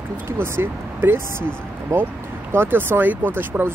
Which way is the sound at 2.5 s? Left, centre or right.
Right.